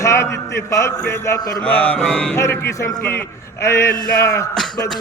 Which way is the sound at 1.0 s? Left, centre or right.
Left.